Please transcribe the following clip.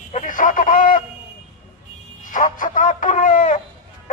এটি শতভাগ স্বচ্ছতাপূর্ণ।